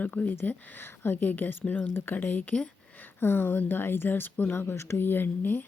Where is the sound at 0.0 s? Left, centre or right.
Left.